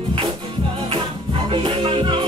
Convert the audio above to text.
Because I'm happy.